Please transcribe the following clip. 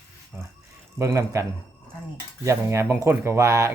เบิ่งนำกัน อันนี้ ย้ำง่ายๆบางคนก็ว่า